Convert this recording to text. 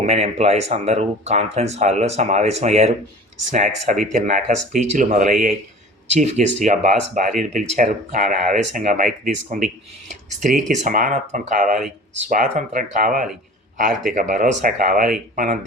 Women employees అందరూ conference హాల్లో సమావేశమయ్యారు. స్నాక్స్ అవి తిన్నాక స్పీచ్లు మొదలయ్యాయి. చీఫ్ గెస్ట్గా బాస్ భార్యను పిలిచారు. ఆమె ఆవేశంగా మైక్ తీసుకుంది. స్త్రీకి సమానత్వం కావాలి, స్వాతంత్రం కావాలి, ఆర్థిక భరోసా కావాలి. మనం.